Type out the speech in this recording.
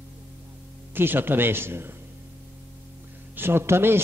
Chi sottomessa? Sottomessa.